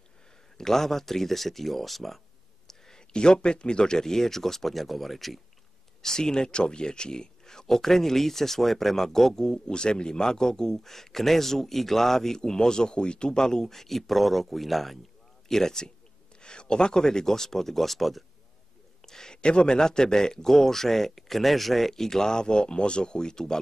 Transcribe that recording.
Glava 38. I opet mi dođe riječ Gospodnja govoreći: Sine čovječji, okreni lice svoje prema Gogu u zemlji Magogu, knezu i glavi u Mozohu i Tubalu i proroku i nanj. I reci: Ovako veli Gospod, Gospod: Evo me na tebe, Gože, kneže i glavo Mozohu i Tubalu.